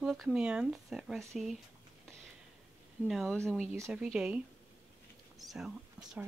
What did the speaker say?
Couple of commands that Ressi knows and we use every day. So I'll start.